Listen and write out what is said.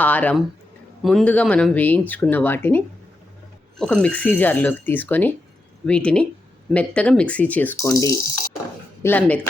కారం. ముందుగా మనం వేయించుకున్న వాటిని ఒక మిక్సీ జార్లోకి తీసుకొని వీటిని మెత్తగా మిక్సీ చేసుకోండి. ఇలా.